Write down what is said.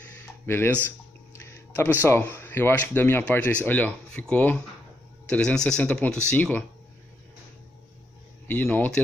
Beleza? Tá, pessoal, eu acho que da minha parte, olha, ó, ficou 360.5, ó, e não alterou.